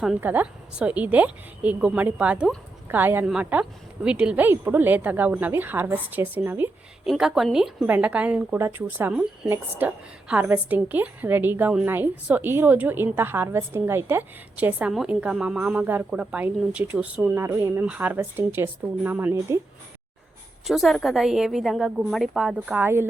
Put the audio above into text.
కదా. సో ఇదే ఈ గుమ్మడి పాదు కాయ అన్నమాట. వీటిల్వే ఇప్పుడు లేతగా ఉన్నవి హార్వెస్ట్ చేసినవి. ఇంకా కొన్ని బెండకాయలను కూడా చూసాము, నెక్స్ట్ హార్వెస్టింగ్కి రెడీగా ఉన్నాయి. సో ఈరోజు ఇంత హార్వెస్టింగ్ అయితే చేసాము. ఇంకా మా మామగారు కూడా పైన నుంచి చూస్తూ ఉన్నారు ఏమేమి హార్వెస్టింగ్ చేస్తూ ఉన్నాం అనేది. చూసారు కదా ఏ విధంగా గుమ్మడి పాదు కాయలు.